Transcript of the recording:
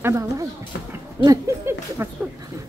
Ah, bawal. Pasko.